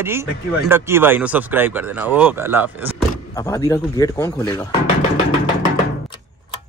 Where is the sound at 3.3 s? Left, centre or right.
Centre.